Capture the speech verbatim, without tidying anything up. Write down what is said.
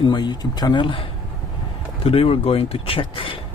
In my YouTube channel. Today we're going to check.